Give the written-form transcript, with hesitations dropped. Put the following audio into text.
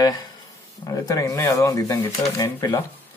ಅದೇ ಥರ ಇನ್ನೂ ಯಾವುದೋ ಒಂದು ಇದ್ದಂಗಿತ್ತು, ನೆನಪಿಲ್ಲ.